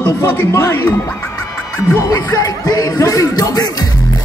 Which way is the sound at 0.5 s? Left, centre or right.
Left.